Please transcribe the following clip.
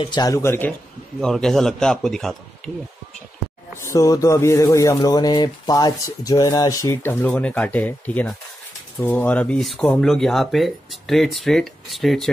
चालू करके और कैसा लगता है आपको दिखाता हूँ, ठीक है। तो अभी ये देखो, ये हम लोगों ने 5 जो है ना शीट हम लोगों ने काटे हैं, ठीक है ना। तो और अभी इसको हम लोग यहाँ पे straight straight straight straight.